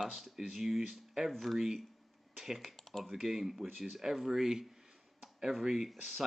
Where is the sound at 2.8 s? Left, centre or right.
Centre.